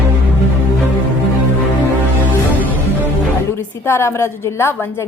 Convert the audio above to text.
అల్లూరి సీతారామరాజు జిల్లా.